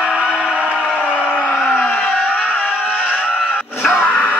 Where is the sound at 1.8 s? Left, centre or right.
Left.